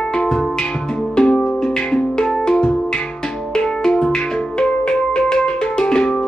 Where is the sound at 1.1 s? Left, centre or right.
Left.